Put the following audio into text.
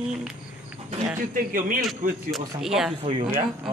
Yeah. You take your milk with you or some coffee for you, yeah?